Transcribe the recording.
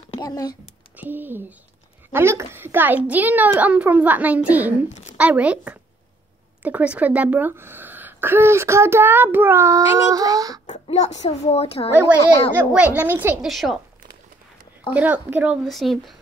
Get me. Jeez. And look, guys, do you know I'm from VAT19? Eric, the Chris Cadabra. Chris Cadabra! I need lots of water. Wait, let me take the shot. Oh. Get up, get off the scene.